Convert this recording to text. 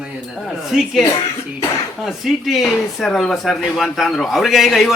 CK CT sir ಅಲ್ವಾ sir ನೀವು ಅಂತ ಅಂದ್ರು. ಅವ್ರಿಗೆ ಈಗ 50.